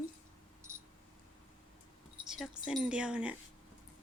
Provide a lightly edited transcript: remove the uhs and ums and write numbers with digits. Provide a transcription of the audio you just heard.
เชือกเส้นเดียวเนี่ย